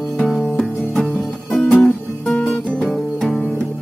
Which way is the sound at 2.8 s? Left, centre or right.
Centre.